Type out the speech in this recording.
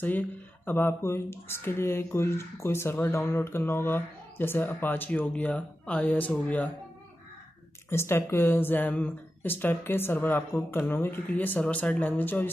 सही है। अब आपको इसके लिए कोई सर्वर डाउनलोड करना होगा, जैसे अपाची हो गया, IS हो गया, इस टाइप के जैम, इस टाइप के सर्वर आपको करने होंगे, क्योंकि ये server side language है और।